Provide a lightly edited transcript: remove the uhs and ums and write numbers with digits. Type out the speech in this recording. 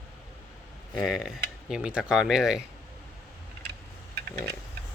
ยังมีตะกอนไหมเอ่ย